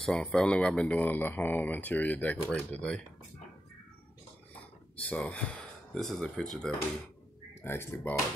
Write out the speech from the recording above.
So family, I've been doing a little home interior decorating today. So this is a picture that we actually bought.